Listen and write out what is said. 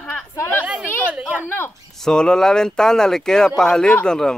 Ajá, solo sí o no. Solo la ventana le queda para salir, don Ramón.